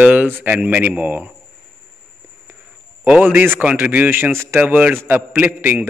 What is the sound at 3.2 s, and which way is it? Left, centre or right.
A man's voice, right.